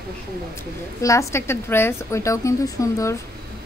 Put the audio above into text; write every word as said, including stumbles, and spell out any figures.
Last একটা dress, ওইটাও কিন্তু সুন্দর।